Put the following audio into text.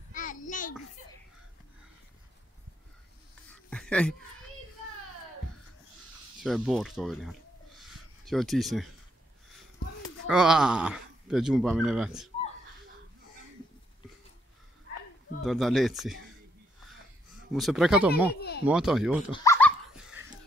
Legs. Hey. Që e borë këto dhe njëherë. Që e tisi. Ah, pe gjumë pa me në vetë. Dardaleci. Mos e prek ato, mo. Mo ato, jo ato.